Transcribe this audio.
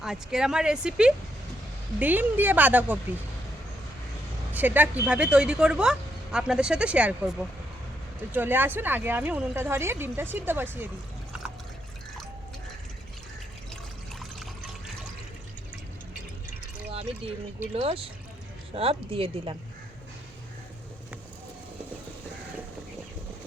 আজকের আমার রেসিপি ডিম দিয়ে বাঁধাকপি, সেটা কিভাবে তৈরি করব আপনাদের সাথে শেয়ার করব। তো চলে আসুন, আগে আমি উনুনটা ধরিয়ে ডিমটা সিদ্ধ বসিয়ে দিই। তো আমি ডিমগুলো সব দিয়ে দিলাম।